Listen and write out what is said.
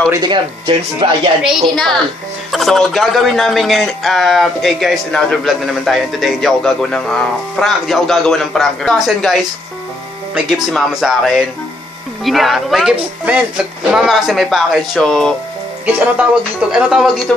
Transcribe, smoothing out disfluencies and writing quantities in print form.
Ready ka na, James Bryan. Ready na. So, gagawin namin ngayon, hey guys, another vlog na naman tayo. And today, hindi ako gagawa ng prank. Hindi ako gagawa ng prank. Kasi guys, may gift si mama sa akin. May gifts, man, mama kasi may package. So, guys, ano tawag dito? Ano tawag dito?